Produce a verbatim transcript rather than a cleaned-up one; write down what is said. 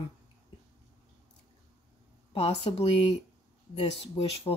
Possibly this wish